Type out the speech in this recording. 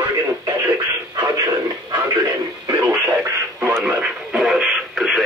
Bergen, Essex, Hudson, Hunterdon, Middlesex, Monmouth, Morris, Passaic.